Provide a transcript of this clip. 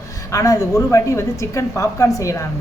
ஆனால் இது ஒரு வாட்டி வந்து சிக்கன் பாப்கார்ன் செய்யலாம்.